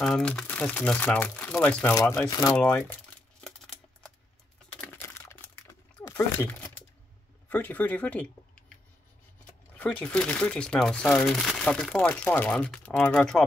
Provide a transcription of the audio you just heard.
Let's give them a smell. What do they smell like? They smell like fruity. Fruity, fruity, fruity. Fruity, fruity, fruity smell. So, but before I try one, I'm going to try a